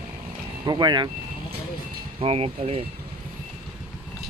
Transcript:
หมกไปหยัง ห่อหมกทะเล